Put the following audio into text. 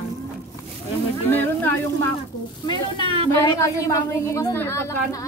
Meron nga yung Meron na. Meron nga yung manginginom eh. Pagka